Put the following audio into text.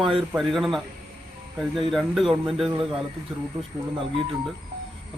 പരിഗണന കഴിഞ്ഞ ഈ രണ്ട് ഗവൺമെൻറ്റുകളുടെ കാലത്തും ചെറുവട്ടൂർ സ്കൂളിൽ നൽകിയിട്ടുണ്ട്.